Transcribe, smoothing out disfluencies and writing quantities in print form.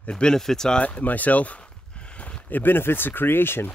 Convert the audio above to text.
It benefits myself. It benefits the creation.